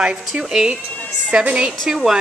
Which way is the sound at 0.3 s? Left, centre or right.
Centre.